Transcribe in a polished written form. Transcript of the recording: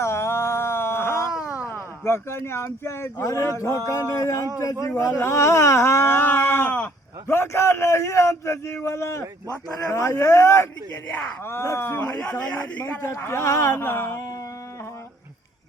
धोका नाही आमच्या अरे धोका नाही आमच्या जीवाला, धोका नाही आमच्या जीवाला. नायक लक्ष्मण सानप म्हणतात त्याला.